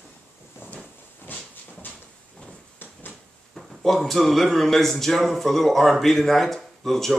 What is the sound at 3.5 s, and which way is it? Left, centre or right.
A man's voice, centre.